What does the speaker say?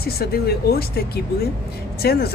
Садили ось такі були. Це